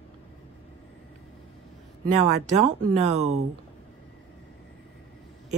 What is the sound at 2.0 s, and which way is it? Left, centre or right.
Speech, right.